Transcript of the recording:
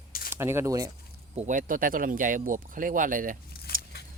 อันนี้ก็ดูเนี่ยปลูกไว้ต้นใต้ต้นลำไยบวบเขาเรียกว่าอะไรเนี่ย